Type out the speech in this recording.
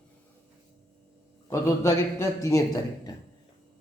কত দাগেরটা? তিনের দাগেরটা।